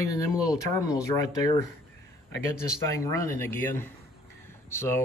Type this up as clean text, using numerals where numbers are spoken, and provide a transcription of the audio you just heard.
Them little terminals right there, I got this thing running again. So.